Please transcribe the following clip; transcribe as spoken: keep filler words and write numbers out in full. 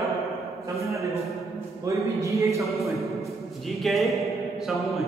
समझना, देखो कोई भी जी एक समूह है, जी क्या है, समूह है।